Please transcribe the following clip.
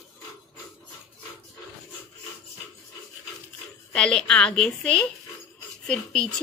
पहले आगे से, फिर पीछे।